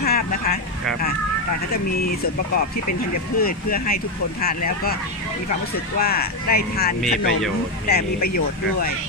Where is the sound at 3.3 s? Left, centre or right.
Left.